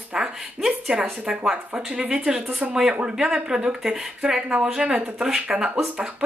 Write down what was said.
Ustach. Nie ściera się tak łatwo, czyli wiecie, że to są moje ulubione produkty, które jak nałożymy, to troszkę na ustach.